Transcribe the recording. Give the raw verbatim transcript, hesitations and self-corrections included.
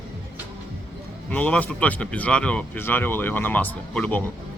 Ну, лаваш тут точно піджарювали, піджарювали його на маслі, по-любому.